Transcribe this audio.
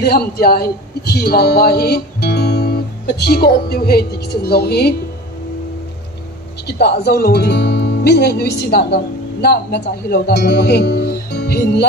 Ham tia hi i thi wang ba hi ka thi ko op diu he ti kisin long hi kita zo lo hi min he nui si da dam na ma cha hi lo da lo hi hin la.